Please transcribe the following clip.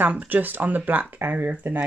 Stamp just on the black area of the nail.